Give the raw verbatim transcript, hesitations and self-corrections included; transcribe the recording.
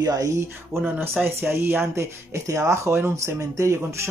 Ahí, uno no sabe si ahí antes, este de abajo era un cementerio, construyó.